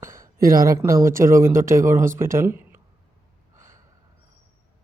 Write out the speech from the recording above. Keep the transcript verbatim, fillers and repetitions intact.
এর আর এক নাম হচ্ছে রবীন্দ্র টেগোর হসপিটাল।